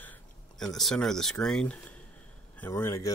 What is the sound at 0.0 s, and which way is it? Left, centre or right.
Speech, centre.